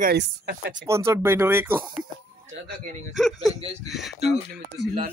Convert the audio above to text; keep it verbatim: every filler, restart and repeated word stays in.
Guys, sponsored by Noreco. Tsada kini nga zipline, guys, kay daog nimo to sila.